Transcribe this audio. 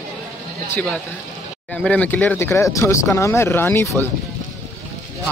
अच्छी बात है। कैमरे में क्लियर दिख रहा है। तो उसका नाम है रानी फल।